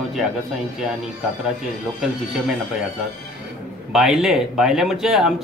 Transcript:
आगासाईचे आनी काकराचे local fisherman पळय आसात, भायले भायले म्हणजे आमचे.